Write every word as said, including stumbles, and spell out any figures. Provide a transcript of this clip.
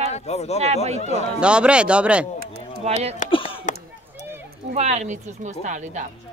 Dobro, dobro, treba i to. Dobro je, dobro je. Bolje. U varnicu smo stali, da.